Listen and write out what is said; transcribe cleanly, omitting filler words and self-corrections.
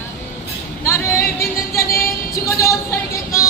나를 믿는 자는 죽어도 살겠고.